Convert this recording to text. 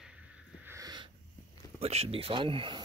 Which should be fun.